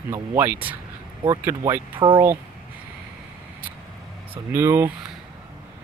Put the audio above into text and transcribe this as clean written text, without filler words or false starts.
And the white, Orchid White Pearl. So new.